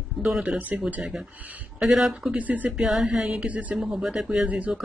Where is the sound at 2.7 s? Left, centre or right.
Centre.